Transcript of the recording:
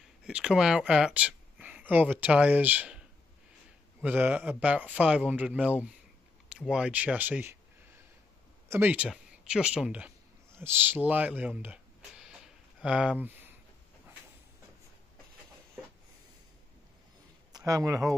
It's come out at over tyres with about 500mm wide chassis, a metre, just under, slightly under. I'm going to hold